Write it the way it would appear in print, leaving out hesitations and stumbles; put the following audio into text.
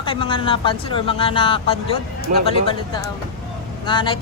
Kay mga napansin or mga napanjod, nabali-balita nga.